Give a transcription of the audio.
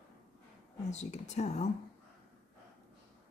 As you can tell.